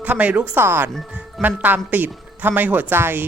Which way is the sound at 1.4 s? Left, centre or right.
Right.